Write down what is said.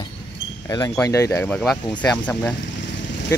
Đấy, loanh quanh đây để mà các bác cùng xem cái.